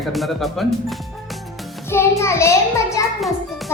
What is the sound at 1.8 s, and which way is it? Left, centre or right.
Child singing, centre.